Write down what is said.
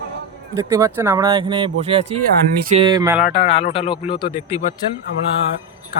দেখতে পাচ্ছেন আমরা এখানে বসে আছি, আর নিচে মেলাটার আলো টালোগুলো তো দেখতেই পাচ্ছেন। আমরা।